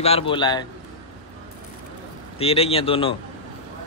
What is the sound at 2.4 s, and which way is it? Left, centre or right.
Speech, left.